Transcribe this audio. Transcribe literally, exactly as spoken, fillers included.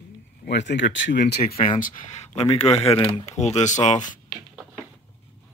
What I think are two intake fans. Let me go ahead and pull this off.